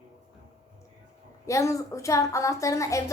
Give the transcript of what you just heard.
Yalnız uçağın anahtarını evde